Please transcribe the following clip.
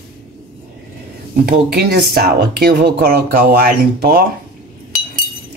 Um pouquinho de sal. Aqui eu vou colocar o alho em pó.